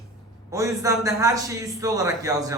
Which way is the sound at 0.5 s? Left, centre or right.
Centre.